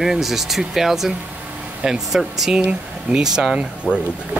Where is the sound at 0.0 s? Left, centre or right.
Centre.